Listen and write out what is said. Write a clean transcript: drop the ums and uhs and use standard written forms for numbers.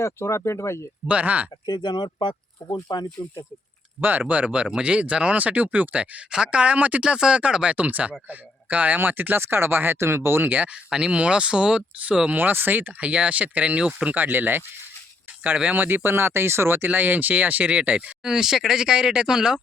चुरा पेंट पाहिजे. बर, हा. ते जनावर पाक फुकून पाणी पिऊन त्याचं. बर बर बर म्हणजे जनावरांसाठी उपयुक्त आहे. हा काळ्या मातीतलाच कडबा आहे तुमचा. काळ्या मातीतलाच कडबा आहे, तुम्ही बघून घ्या. आणि मुळासहित या शेतकऱ्यांनी उपटून काढलेला आहे. कडब्यामध्ये पण आता ही सुरुवातीला यांचे असे रेट आहेत. शेकड्याचे काय रेट आहेत म्हणलं?